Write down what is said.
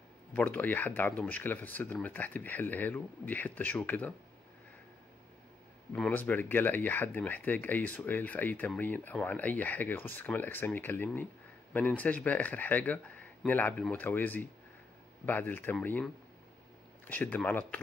برضو اي حد عنده مشكلة في الصدر من تحت بيحلها له، دي حتة شو كده. بالمناسبة يا رجالة، اي حد محتاج اي سؤال في اي تمرين أو عن اي حاجة يخص كمال الأجسام يكلمني. ما ننساش بقى آخر حاجة نلعب المتوازي بعد التمرين، شد معانا.